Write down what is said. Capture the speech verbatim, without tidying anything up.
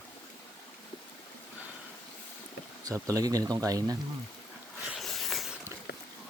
Sarap talaga ganitong kainan. Mm.